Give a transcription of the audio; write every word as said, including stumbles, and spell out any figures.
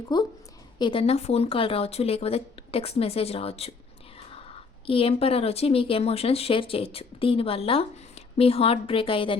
మీకు ఏదన్నా phone call రావచ్చు, లేకపోతే టెక్స్ట్ మెసేజ్ రావచ్చు. ఈ ఎంపరర్ వచ్చి మీకు ఎమోషన్స్ షేర్ చేయొచ్చు. దీనివల్ల మీ హార్ట్ బ్రేక్ అయ్యేదానికి.